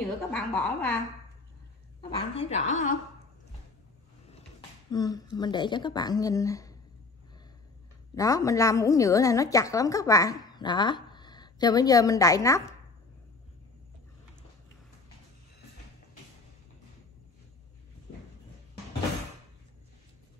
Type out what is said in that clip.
Nhựa các bạn bỏ vào, các bạn thấy rõ không? Mình để cho các bạn nhìn. Đó, mình làm muỗng nhựa này nó chặt lắm các bạn. Đó. Rồi bây giờ mình đậy nắp.